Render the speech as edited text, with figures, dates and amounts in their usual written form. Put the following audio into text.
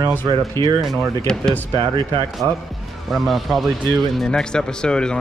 Rails right up here in order to get this battery pack up. What I'm gonna probably do in the next episode is I'm